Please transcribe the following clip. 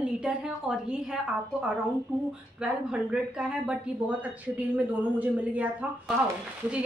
Litre है और ये है आपको अराउंड 1200 का है, बट ये बहुत अच्छे डील में दोनों मुझे मिल गया था। वाह, मुझे।